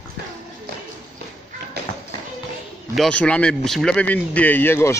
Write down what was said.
Garson la, me si ou la pe vinn deryer garson.